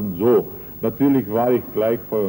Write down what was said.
So, natürlich war ich gleich